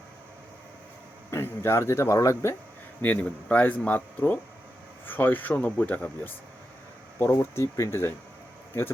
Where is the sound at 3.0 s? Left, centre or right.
Centre.